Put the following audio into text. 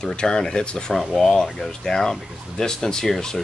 The return, it hits the front wall and it goes down because the distance here is so